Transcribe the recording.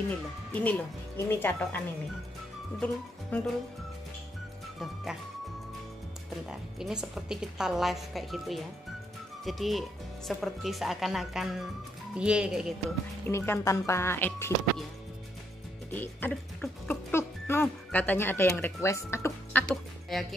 Ini loh, ini catokan ini. Entul, entul. Duh, kah. Bentar. Ini seperti kita live kayak gitu ya. Jadi seperti seakan-akan Y kayak gitu. Ini kan tanpa edit ya. Jadi aduh, duh, duh, duh, no, katanya ada yang request. Aduh, aduh. Kayak.